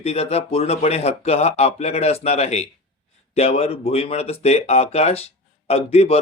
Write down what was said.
क्षितिजाचा पूर्णपणे हक्क हा आपल्याकडे असणार आहे. त्यावर भुई म्हणत असते, आकाश अगदी.